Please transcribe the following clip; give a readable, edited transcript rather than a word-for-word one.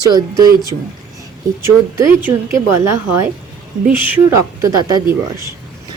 14ই June. এই 14ই জুনকে বলা হয় বিশ্ব রক্তদাতা দিবস।